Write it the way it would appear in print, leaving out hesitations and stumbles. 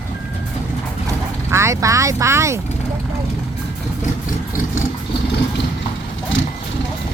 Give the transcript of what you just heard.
ไปไปไป